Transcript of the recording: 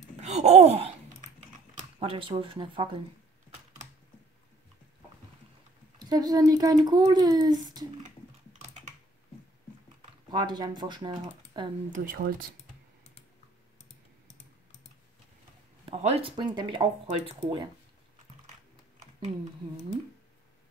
Oh! Warte, ich hole schnell Fackeln. Selbst wenn hier keine Kohle ist, brate ich einfach schnell durch Holz. Holz bringt nämlich auch Holzkohle. Mhm.